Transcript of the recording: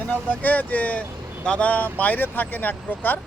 দাকে যে দাদা বাইরে থাকেন এক প্রকার।